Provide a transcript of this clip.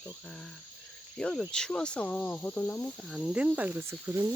호도가 여름 추워서 호도나무가 안 된다 그래서 그런.